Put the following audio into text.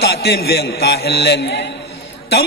Taten veng ta hellen. Tam.